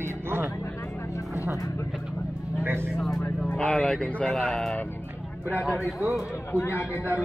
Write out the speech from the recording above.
Itu. Waalaikumsalam. Brother itu punya agenda.